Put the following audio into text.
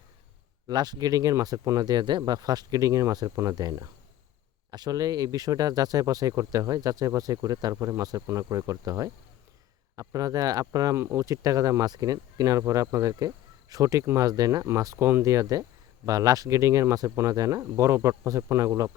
Last গ্রেডিংয়ের মাছের পোনা দিয়ে দেয় বা ফার্স্ট গ্রেডিংয়ের মাছের পোনা দেয় না। আসলে এই বিষয়টা যাচাই বাছাই করতে হয়, যাচাই বাছাই করে তারপরে মাছের পোনা ক্রয় করতে হয়। আপনারা উচিত টাকা দিয়ে মাছ কিনেন, কেনার পরে আপনাদেরকে সঠিক মাছ দেয় না, মাছ কম দিয়ে দেয় বা লাস্ট গ্রেডিংয়ের মাছের পোনা দেয় না, বড় বড় মাছের পোনাগুলো।